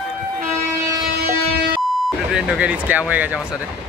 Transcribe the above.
Train ঢোকেনি, scam হয়ে গেছে আমার সাথে।